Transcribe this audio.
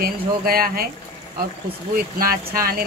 Change हो गया है और खुशबू इतना अच्छा आने।